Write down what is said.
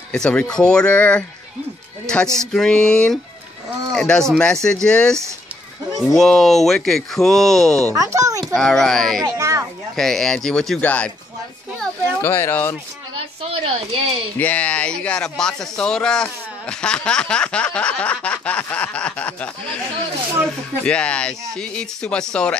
It's a recorder, touch screen. It does messages. Whoa, wicked cool. I'm totally putting this on right now. Okay, Angie, what you got? Go ahead, On. I got soda, yay. Yeah, you got a box of soda? Yeah, she eats too much soda.